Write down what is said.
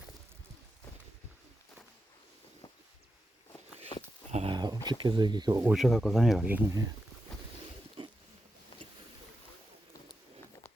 아, 어저께서 이렇게 오셔갖고 다녀가셨네.